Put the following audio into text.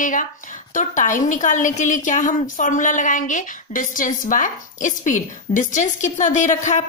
तो टाइम निकालने के लिए क्या हम फॉर्मूला लगाएंगे? Distance by speed. Distance कितना दे रखा है?